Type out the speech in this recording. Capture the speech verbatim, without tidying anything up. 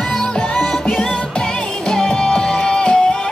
Love you, baby.